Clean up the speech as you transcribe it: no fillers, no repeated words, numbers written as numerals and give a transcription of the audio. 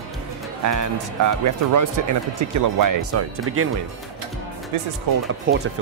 And we have to roast it in a particular way. So to begin with, this is called a portafilter.